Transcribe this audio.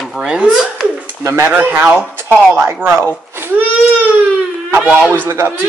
Brenz, no matter how tall I grow, I will always look up to